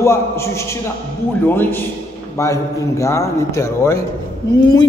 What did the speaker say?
Rua Justina Bulhões, bairro Ingá, Niterói. Muito